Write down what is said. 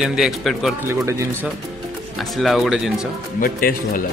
ଯେମିତି ଏକ୍ସପେକ୍ଟ କରିଥିଲି ଗୋଟେ ଜିନିଷ, ଆସିଲା ଆଉ ଗୋଟେ ଜିନିଷ। ବଟ୍ ଟେଷ୍ଟ ଭଲ।